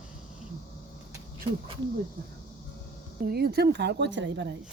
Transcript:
저 큰 거 있잖아. 이건 전부 가을꽃이라 이봐라.